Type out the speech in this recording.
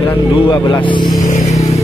12.